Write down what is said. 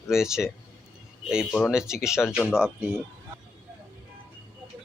রয়েছে। এই ব্রণের চিকিৎসার জন্য আপনি।